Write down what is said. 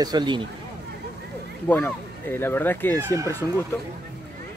Soldini. Bueno, la verdad es que siempre es un gusto.